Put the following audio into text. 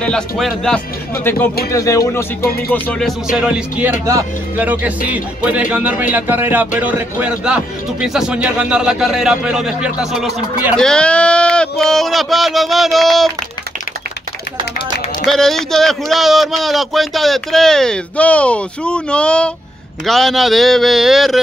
De las cuerdas, no te computes de uno si conmigo solo es un cero a la izquierda. Claro que sí, puedes ganarme en la carrera, pero recuerda, tú piensas soñar ganar la carrera, pero despierta solo sin piernas. ¡Tiempo! ¡Una palma, hermano! Veredicto de jurado, hermano, a la cuenta de 3, 2, 1. Gana DBR.